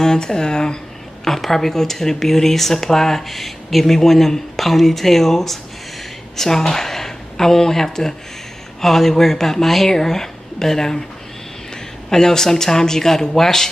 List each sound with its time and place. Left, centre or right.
0.0 s speech: centre
1.2 s speech: centre